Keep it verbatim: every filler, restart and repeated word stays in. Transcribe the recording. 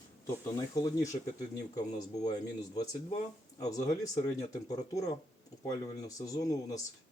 Тобто найхолодніша п'ятиднівка у нас буває мінус двадцять два, а взагалі середня температура опалювального сезону у нас.